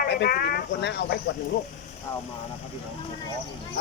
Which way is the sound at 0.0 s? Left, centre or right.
Left.